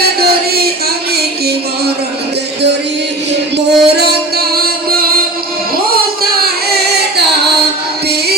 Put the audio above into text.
ধরি, আমি কি মরণকে ধরি? মোরাকাবা মুশাহেদা।